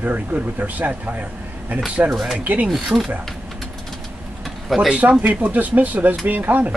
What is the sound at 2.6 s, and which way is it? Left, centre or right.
Speech, centre.